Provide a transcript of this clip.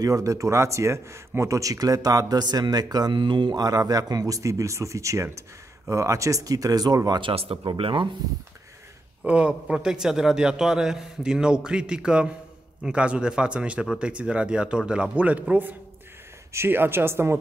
De turație, motocicleta dă semne că nu ar avea combustibil suficient. Acest kit rezolvă această problemă. Protecția de radiatoare, din nou critică, în cazul de față niște protecții de radiator de la Bulletproof. Și această